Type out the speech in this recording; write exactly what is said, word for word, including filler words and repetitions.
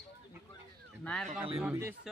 না এরকম।